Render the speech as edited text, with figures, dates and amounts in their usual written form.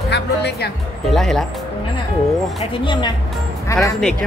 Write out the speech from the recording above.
ครับรถเล็กยัง เห็นแล้วเห็นแล้ว ตรงนั้นอ่ะ โอ้ ไทเทเนียมนะ Panasonic ใช่